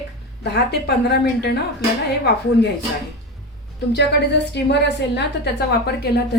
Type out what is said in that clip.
10 ते 15 मिनिटं ना आपल्याला हे वाफवून घ्यायचं आहे. तुमच्याकडे जर स्टीमर असेल ना, तर त्याचा वापर केला.